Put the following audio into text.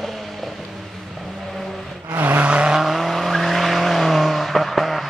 (no speech)